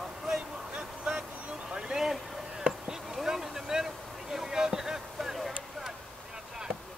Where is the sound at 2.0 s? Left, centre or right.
Centre.